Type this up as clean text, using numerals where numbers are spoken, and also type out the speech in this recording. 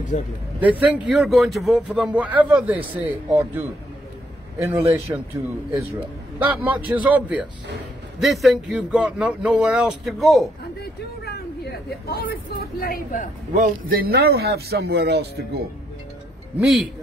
They think you're going to vote for them whatever they say or do in relation to Israel. That much is obvious. They think you've got nowhere else to go. And they do round here. They always vote Labour. Well, they now have somewhere else to go. Me.